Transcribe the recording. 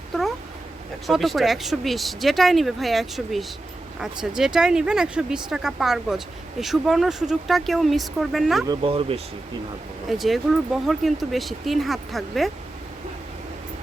কত করে? 120। যেটাই নিবে ভাই 120। আচ্ছা, যেটাই নেবেন 120 টাকা পার গজ। এই সুবর্ণ সুযোগটা কেউ মিস করবেন না। এগুলোর বহর বেশি, 3 হাত বহর। এই যে এগুলোর বহর কিন্তু বেশি, 3 হাত থাকবে।